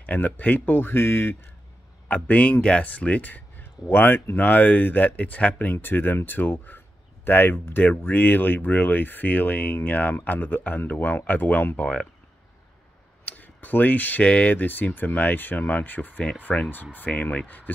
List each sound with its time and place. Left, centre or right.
0.0 s speech: left
0.7 s speech: left
2.0 s speech: left
4.4 s speech: left
11.7 s speech: centre
13.2 s clicking: left
14.2 s speech: left
14.5 s speech: left
16.5 s speech: centre
17.2 s speech: left